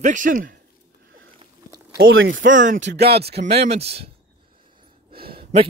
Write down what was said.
Conviction, holding firm to God's commandments, making